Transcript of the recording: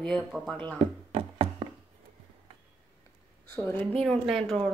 இப்போ பார்க்கலாம். So Redmi Note 9 Pro.